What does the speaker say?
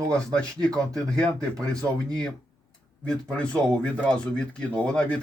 Значні контингенти призовні від призову, відразу відкинула. Вона.